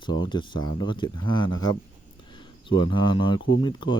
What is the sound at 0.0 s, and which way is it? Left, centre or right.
Speech, centre.